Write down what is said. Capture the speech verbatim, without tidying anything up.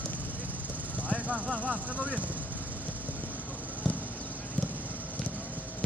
Ahí va, va, va, hacerlo bien.